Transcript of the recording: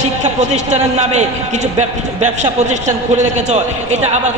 শিক্ষা প্রতিষ্ঠানের নামে কিছু ব্যবসা প্রতিষ্ঠান খুলে রেখেছ, এটা আবার।